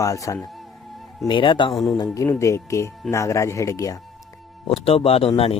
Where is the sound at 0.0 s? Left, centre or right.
Left.